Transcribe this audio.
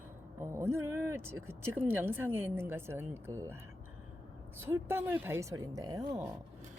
오늘 지금 영상에 있는 것은 그 솔방울 바위솔인데요.